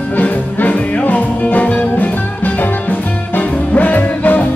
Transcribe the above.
Really on.